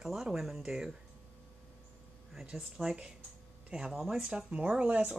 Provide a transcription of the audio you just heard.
A lot of women do. I just like to have all my stuff more or less